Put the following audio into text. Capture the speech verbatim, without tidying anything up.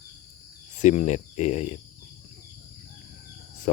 ซิมเน็ต เอ ไอ เอส